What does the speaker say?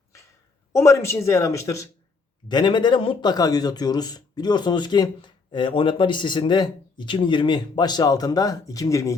Umarım işinize yaramıştır. Denemelere mutlaka göz atıyoruz. Biliyorsunuz ki oynatma listesinde 2020 başlığı altında 2022.